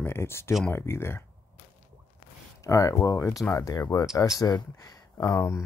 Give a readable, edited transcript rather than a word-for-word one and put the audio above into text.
It still might be there. All right, well, it's not there, but I said